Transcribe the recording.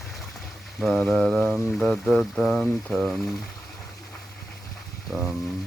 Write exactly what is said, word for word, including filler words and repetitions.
Dararan da da dan tan. Dan.